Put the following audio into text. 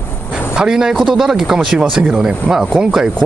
足りないことだらけかもしれませんけどね、まあ今回こ